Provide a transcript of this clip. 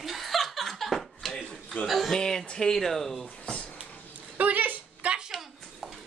These are good. Mantatos. We just got some.